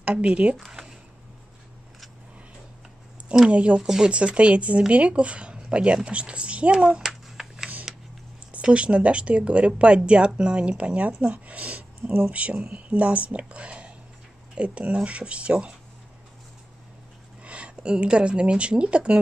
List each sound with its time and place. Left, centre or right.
0.0 s speech: right
0.7 s a sound: centre
3.4 s speech: right
3.8 s speech: centre
4.1 s speech: right
7.1 s a sound: centre
8.6 s speech: right
17.4 s speech: right